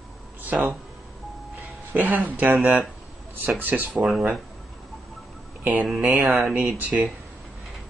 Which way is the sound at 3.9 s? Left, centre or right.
Centre.